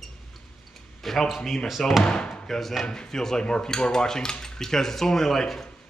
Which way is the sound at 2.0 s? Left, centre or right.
Left.